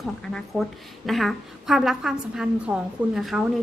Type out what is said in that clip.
ของอนาคตนะคะ ความรักความสัมพันธ์ของคุณกับเขาใน